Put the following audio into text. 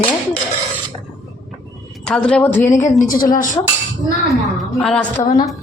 থাল দুটো একবার ধুয়ে নিয়ে নিচে চলে আসো। না না, আর আসতে হবে না।